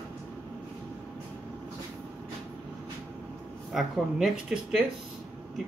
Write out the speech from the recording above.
এখন next stage কি?